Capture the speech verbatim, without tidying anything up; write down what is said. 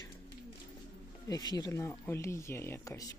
Ефірна олія якась.